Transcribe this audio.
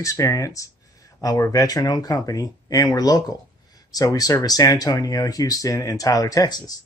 Experience. We're a veteran-owned company, and we're local. So we service San Antonio, Houston, and Tyler, Texas.